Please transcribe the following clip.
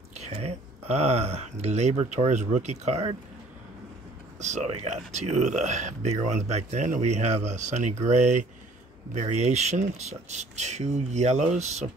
Okay. Gleyber Torres rookie card. So we got two of the bigger ones back then. We have a Sonny Gray variation. So it's two yellows. So